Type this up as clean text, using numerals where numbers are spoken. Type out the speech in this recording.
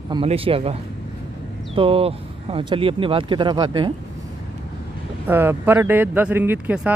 Malaysia का। तो चलिए अपनी बात की तरफ आते हैं। पर डे 10 रिंगित के हिसाब।